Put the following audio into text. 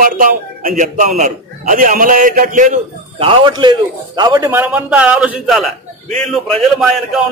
కాపాడతాం అని చెప్తా ఉన్నారు. అది అమలు అయ్యేటట్లేదు, కావట్లేదు. కాబట్టి మనమంతా ఆలోచించాల, వీళ్ళు ప్రజలు మా వెనక.